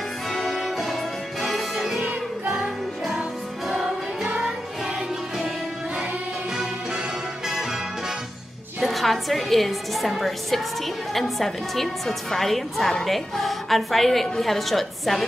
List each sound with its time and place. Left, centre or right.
0.3 s music: centre
3.6 s music: centre
4.2 s music: centre
6.5 s music: centre
8.8 s a woman's voice: centre